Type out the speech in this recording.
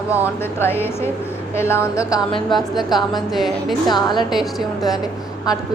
బాగుంటుంది. ట్రై చేసి ఎలా ఉందో కామెంట్ బాక్స్లో కామెంట్ చేయండి. చాలా టేస్టీ ఉంటుందండి. అటుకులు.